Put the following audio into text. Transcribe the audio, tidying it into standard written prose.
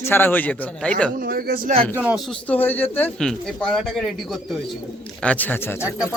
ছাড়া হয়ে যেত, তাই তো? এমন হয়ে গেছিল, একজন অসুস্থ হয়ে যেতে এই পায়রাটাকে রেডি করতে হয়েছিল। আচ্ছা আচ্ছা আচ্ছা। একটা।